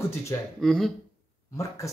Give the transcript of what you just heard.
Ku tijaabi. Markas.